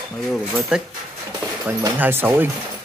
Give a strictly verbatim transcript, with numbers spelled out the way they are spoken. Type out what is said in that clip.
Máy bơm của Joyetech, vành bánh hai mươi sáu inch.